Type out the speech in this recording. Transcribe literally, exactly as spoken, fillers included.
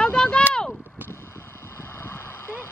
Go, go, go!